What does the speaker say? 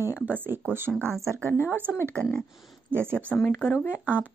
बस एक क्वेश्चन का आंसर करना है और सबमिट करना है। जैसे आप सबमिट करोगे आप।